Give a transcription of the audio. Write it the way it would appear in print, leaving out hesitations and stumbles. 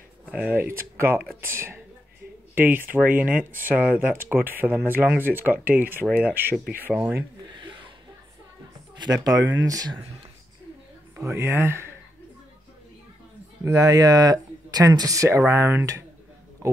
It's got D3 in it, so that's good for them. As long as it's got D3, that should be fine for their bones. But yeah, they tend to sit around.